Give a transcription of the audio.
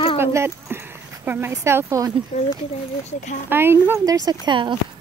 Look at that for my cell phone. Look at that, there's a cow. I know there's a cow.